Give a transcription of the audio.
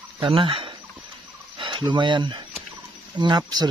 Karena lumayan ngap.